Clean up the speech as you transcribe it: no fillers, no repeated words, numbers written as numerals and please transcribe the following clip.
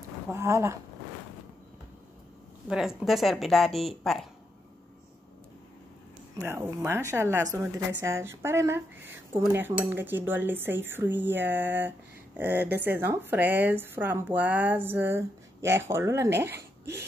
Voilà, dessert bi daal di pare. Waaw, macha Allah, sunu dressage pare na. Ku mu neex mën nga ci dolli say fruits de saison, fraise, framboise, yaay xool lu la neex.